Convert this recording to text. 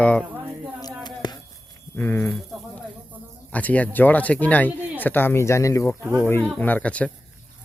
আচ্ছা, ইয়ার জ্বর আছে কি নাই সেটা আমি জানিয়ে নিব একটু ওই ওনার কাছে।